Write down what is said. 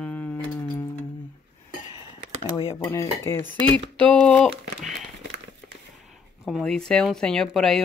Me voy a poner el quesito. Como dice un señor por ahí,